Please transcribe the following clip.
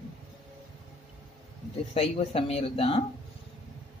இது சைவ சமையல் தான்.